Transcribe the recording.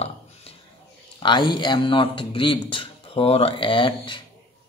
I am not grieved, for at